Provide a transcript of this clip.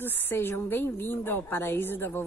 Sejam bem-vindos ao Paraíso da Vovó.